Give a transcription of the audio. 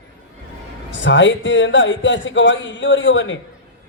ಸಾಹಿತ್ಯದಿಂದ ಐತಿಹಾಸಿಕವಾಗಿ ಇಲ್ಲಿವರೆಗೂ ಬನ್ನಿ.